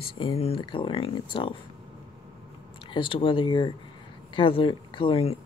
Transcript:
In the coloring itself, as to whether you're coloring.